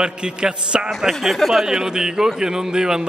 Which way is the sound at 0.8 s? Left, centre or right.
Centre.